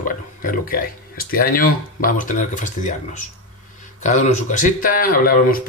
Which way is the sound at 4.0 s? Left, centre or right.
Left.